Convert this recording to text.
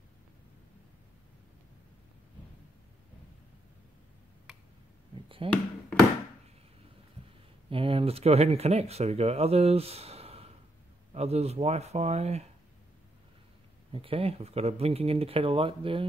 Okay. And let's go ahead and connect. So we go others, others Wi-Fi. Okay, we've got a blinking indicator light there.